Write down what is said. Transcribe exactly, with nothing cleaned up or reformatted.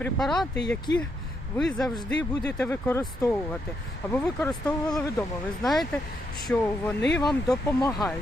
Препарати, які ви завжди будете використовувати або використовували вдома. Ви знаєте, що вони вам допомагають.